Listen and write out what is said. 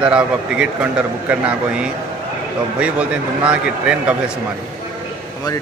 जरा अब ticket counter book करना को ही तो भाई बोलते हैं तुम ना कि ट्रेन कब है हमारी? हमारी।